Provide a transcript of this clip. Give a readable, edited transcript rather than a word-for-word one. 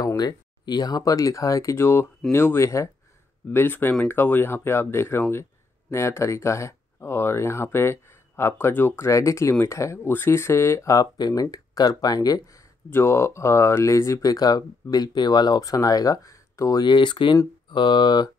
होंगे। यहाँ पर लिखा है कि जो न्यू वे है बिल्स पेमेंट का, वो यहाँ पे आप देख रहे होंगे नया तरीका है। और यहाँ पे आपका जो क्रेडिट लिमिट है उसी से आप पेमेंट कर पाएंगे। जो लेज़ी पे का बिल पे वाला ऑप्शन आएगा, तो ये स्क्रीन।